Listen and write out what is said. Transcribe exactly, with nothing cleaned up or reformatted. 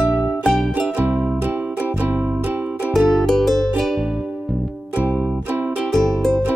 (no speech)